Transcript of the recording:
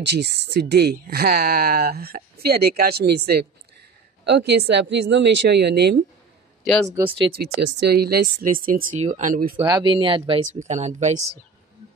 Gist today. Fear dey catch me sef. Okay, sir, please no mention your name. Just go straight with your story. Let's listen to you, and if you have any advice, we can advise you.